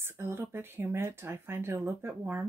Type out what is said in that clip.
It's a little bit humid. I find it a little bit warm.